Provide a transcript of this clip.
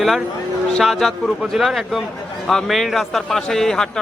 জেলার শাহজাদপুর উপজেলার একদম মেইন রাস্তার পাশে এই হাটটা।